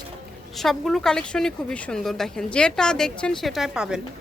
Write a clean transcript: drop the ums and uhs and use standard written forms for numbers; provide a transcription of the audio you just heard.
সবগুলো কালেকশনই খুবই সুন্দর। দেখেন, যেটা দেখছেন সেটাই পাবেন।